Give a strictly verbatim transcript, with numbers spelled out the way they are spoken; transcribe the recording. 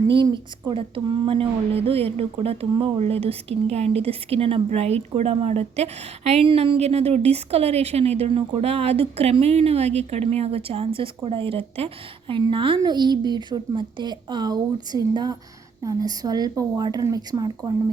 ಹನಿ mix ಕೂಡ ತುಂಬಾ ಒಳ್ಳೆಯದು. ಎರಡು ಕೂಡ ತುಂಬ ಒಳ್ಳೆಯದು ಸ್ಕಿನ್ಗೆ. ಆ್ಯಂಡ್ ಇದು ಸ್ಕಿನ್ನನ್ನು ಬ್ರೈಟ್ ಕೂಡ ಮಾಡುತ್ತೆ. ಆ್ಯಂಡ್ ನಮಗೇನಾದರೂ ಡಿಸ್ಕಲರೇಷನ್ ಇದ್ರೂ ಕೂಡ ಅದು ಕ್ರಮೇಣವಾಗಿ ಕಡಿಮೆ ಆಗೋ ಚಾನ್ಸಸ್ ಕೂಡ ಇರುತ್ತೆ. ಆ್ಯಂಡ್ ನಾನು ಈ ಬೀಟ್ರೂಟ್ ಮತ್ತು ಓಟ್ಸಿಂದ ನಾನು ಸ್ವಲ್ಪ ವಾಟರ್ ಮಿಕ್ಸ್ ಮಾಡಿಕೊಂಡು.